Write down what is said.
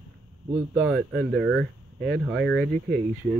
Blue Thunder, and higher education.